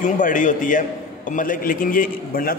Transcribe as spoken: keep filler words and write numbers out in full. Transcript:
क्यों बढ़ रही होती है, मतलब लेकिन ये बढ़ना।